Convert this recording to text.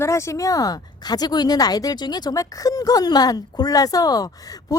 하시면 가지고 있는 아이들 중에 정말 큰 것만 골라서.